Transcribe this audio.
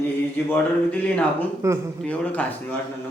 ही जी border दिली ना आपण, ती एवढं खास नाही वाटणार ना.